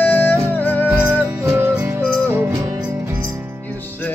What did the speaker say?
You said.